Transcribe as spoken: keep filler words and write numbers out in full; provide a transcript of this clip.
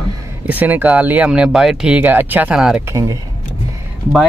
इसे निकाल लिया हमने बाहर, ठीक है, अच्छा सा ना रखेंगे बाहर।